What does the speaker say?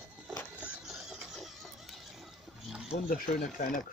Ein wunderschöner kleiner.